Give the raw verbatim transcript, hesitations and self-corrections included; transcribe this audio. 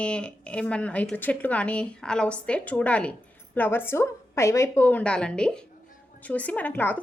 ఏమన్నా ఇట్లా చెట్లు కానీ అలా వస్తే చూడాలి. ఫ్లవర్స్ పైవైపు ఉండాలండి. చూసి మనం క్లాత్.